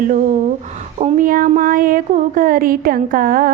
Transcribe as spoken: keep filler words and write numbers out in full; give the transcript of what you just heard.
લો. ઉમિયામાં એ ઘૂઘરી ટંકાર.